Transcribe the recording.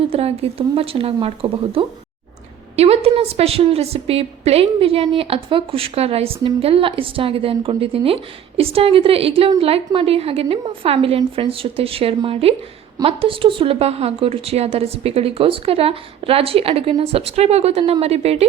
ಉದುರಾಗಿ ತುಂಬ ಚೆನ್ನಾಗಿ ಮಾಡ್ಕೋಬಹುದು. ಇವತ್ತಿನ special recipe plane biryani ಅಥವಾ ಕುಷ್ಕ ರೈಸ್ ನಿಮಗೆಲ್ಲ ಇಷ್ಟ ಆಗಿದೆ ಅಂದ್ಕೊಂಡಿದ್ದೀನಿ. ಇಷ್ಟ ಆಗಿದ್ರೆ ಈಗಲೇ ಒಂದು ಲೈಕ್ ಮಾಡಿ, ಹಾಗೆ ನಿಮ್ಮ family and friends ಜೊತೆ ಶೇರ್ ಮಾಡಿ. ಮತ್ತಷ್ಟು ಸುಲಭ ಹಾಗೂ ರುಚಿಯಾದ ರೆಸಿಪಿಗಳಿಗೋಸ್ಕರ ರಾಜಿ ಅಡುಗೆನ ಸಬ್ಸ್ಕ್ರೈಬ್ ಆಗೋದನ್ನು ಮರಿಬೇಡಿ.